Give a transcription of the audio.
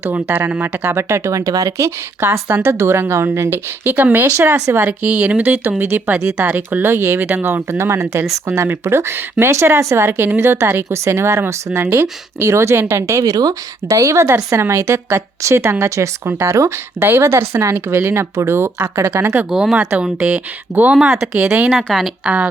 ఉంటారనమాట. కాబట్టి అటువంటి వారికి కాస్తంత దూరంగా ఉండండి. ఇక మేషరాశి వారికి 8, 9, 10 తారీఖుల్లో ఏ విధంగా ఉంటుందో మనం తెలుసుకుందాం. ఇప్పుడు మేషరాశి వారికి 8వ తారీఖు శనివారం వస్తుందండి. ఈరోజు ఏంటంటే వీరు దైవ దర్శనం అయితే ఖచ్చితంగా చేసుకుంటారు. దైవ దర్శనానికి వెళ్ళినప్పుడు అక్కడ కనుక గోమాత ఉంటే గోమాతకి ఏదైనా కానీ